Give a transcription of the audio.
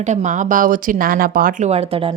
అంటే మా బావ వచ్చి నానా పాటలు పాడతాడు.